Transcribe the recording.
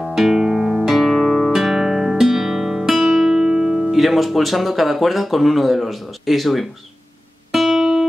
Iremos pulsando cada cuerda con uno de los dos y subimos.